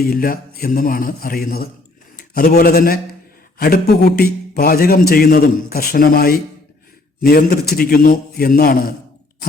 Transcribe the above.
ഇല്ല എന്നുമാണ് അറിയുന്നത്. അതുപോലെ തന്നെ അടുപ്പ് കൂട്ടി പാചകം ചെയ്യുന്നതും കർശനമായി നിയന്ത്രിച്ചിരിക്കുന്നു എന്നാണ്.